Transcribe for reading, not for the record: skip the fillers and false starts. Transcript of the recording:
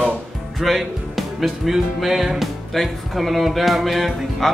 Dre, Mr. Music Man, thank you for coming on down, man. Thank you. I